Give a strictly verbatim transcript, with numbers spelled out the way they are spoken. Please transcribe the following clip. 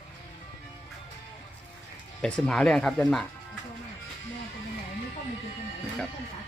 แปดสิบหาแรงครับยันมา แม่เป็นยังไงมีความรู้สึกยังไง ครับ มีคนตัด